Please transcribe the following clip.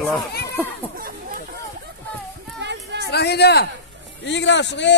Strahinja, igraš.